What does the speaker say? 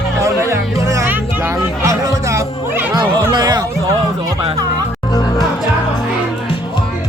ยัง ยัง อ้าวที่เราจับ อ้าวทำไมอ่ะ โสโสไป